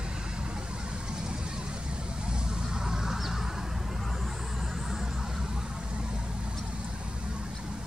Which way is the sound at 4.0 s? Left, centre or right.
Centre.